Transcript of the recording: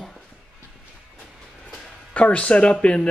Car set up in